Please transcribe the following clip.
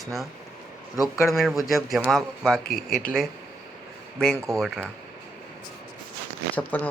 રોકડ મેળ મુજબ જમા બાકી એટલે બેંક ઓવરડ્રાફ્ટ. 56મો.